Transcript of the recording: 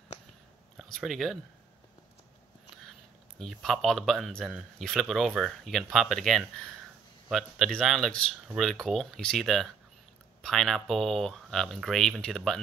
That was pretty good. You pop all the buttons and you flip it over. You can pop it again. But the design looks really cool. You see the pineapple engraved into the button.